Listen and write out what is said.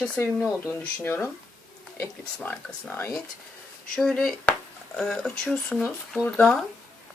Sevimli olduğunu düşünüyorum. Eclipse markasına ait. Şöyle açıyorsunuz. Burada.